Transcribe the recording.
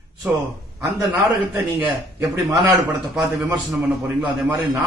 So அந்த நாடகத்தை நீங்க எப்படி மாநாடு படத்தை பார்த்து விமர்சனம் பண்ண போறீங்களோ அதே மாதிரி.